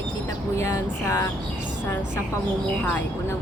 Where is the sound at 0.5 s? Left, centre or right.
Left.